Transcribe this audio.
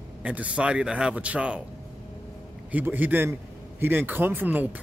and decided to have a child. He didn't come from no